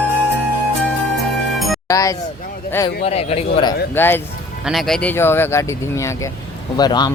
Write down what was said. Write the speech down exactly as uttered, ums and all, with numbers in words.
Guys, એ ઉભા રે ઘડીક, ઉભા રે. ગાઈઝ, અને કહી દેજો હવે ગાડી ધીમી હાકે. ઉભા રહો આમ.